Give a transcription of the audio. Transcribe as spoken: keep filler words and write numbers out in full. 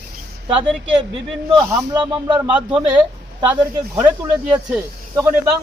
তাদেরকে বিভিন্ন হামলা মামলার মাধ্যমে তাদেরকে ঘরে তুলে দিয়েছে। তখন এই।